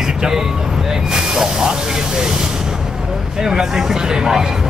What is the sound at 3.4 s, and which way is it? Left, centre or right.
Speech, centre.